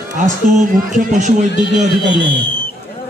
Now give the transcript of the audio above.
आज तो मुख्य पशुवैद्यकीय अधिकारी आहे.